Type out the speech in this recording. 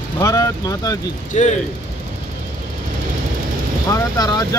భారత్ మాతాకి జై. భారత రాజ్య.